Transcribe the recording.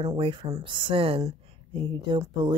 Away from sin and you don't believe.